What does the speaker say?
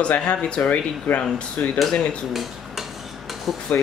Because I have it already ground, so it doesn't need to cook for a